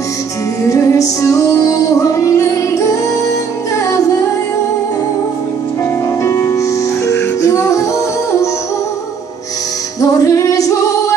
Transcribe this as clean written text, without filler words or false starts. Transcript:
들을 수 없는 건가 봐요. 너를 좋아.